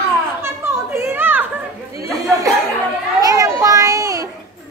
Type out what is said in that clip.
Em đang quay.